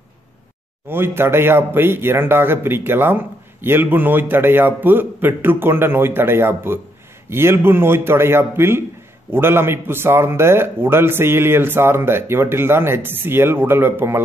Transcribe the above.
நோய் தடைகாப்பை இரண்டாக பிரிக்கலாம். இயல்பு நோய் தடைகாப்பு, பெற்றுக்கொண்ட நோய் தடைகாப்பு. இயல்பு நோய் தடைகாப்பில் உடல் அமைப்பு சார்ந்த, உடல் செயலியல் சார்ந்த இவற்றில்தான் HCl, உடல் வெப்பம்.